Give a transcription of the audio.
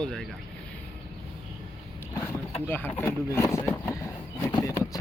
জায়গা, আমার পুরো হাতটা ডুবে গেছে, দেখতেই পাচ্ছেন।